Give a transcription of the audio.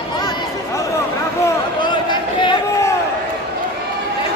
Bravo, bravo!